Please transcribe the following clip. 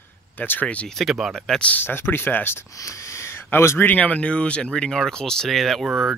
That's crazy. Think about it. That's pretty fast. I was reading on the news and reading articles today that were